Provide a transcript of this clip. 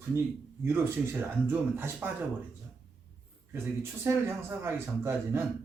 유럽 증시가 안 좋으면 다시 빠져버리죠. 그래서 이게 추세를 형성하기 전까지는.